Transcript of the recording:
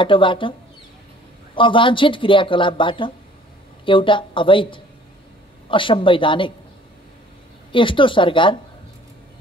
बाटोबाट, अवाञ्छित क्रियाकलापबाट एउटा अवैध, असंवैधानिक यस्तो सरकार।